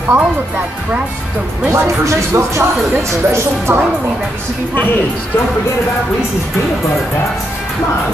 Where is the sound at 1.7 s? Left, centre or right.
Right.